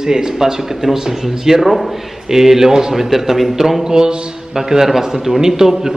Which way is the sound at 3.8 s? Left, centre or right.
Centre.